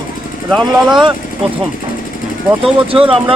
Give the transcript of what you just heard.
রামলালা প্রথম। গত বছর আমরা।